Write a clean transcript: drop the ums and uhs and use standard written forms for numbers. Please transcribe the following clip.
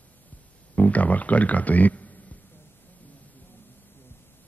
歌ばっかりかと。